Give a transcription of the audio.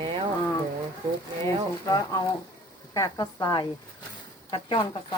ว หมูสุกแล้ว หมูสุกแล้วเอากาดก็ใส่ กระจ้อนก็ใส่